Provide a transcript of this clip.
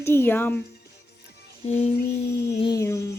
Diyam.